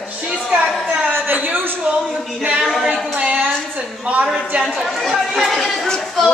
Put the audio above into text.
She's got the usual mammary glands and moderate dental.